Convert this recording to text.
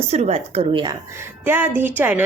सुरुवात करूया. त्याआधी चॅनल.